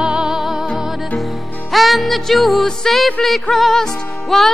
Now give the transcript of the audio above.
And the Jews safely crossed while.